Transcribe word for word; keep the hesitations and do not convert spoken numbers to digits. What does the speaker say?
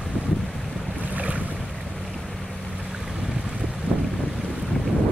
(no speech)